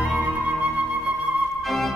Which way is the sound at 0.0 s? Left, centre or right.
Centre.